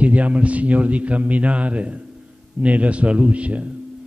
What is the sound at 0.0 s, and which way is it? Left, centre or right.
A man's voice, right.